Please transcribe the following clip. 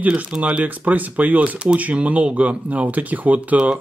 Видели, что на Алиэкспрессе появилось очень много вот таких вот